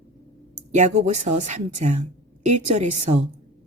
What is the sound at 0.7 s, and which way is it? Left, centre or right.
A woman's voice, right.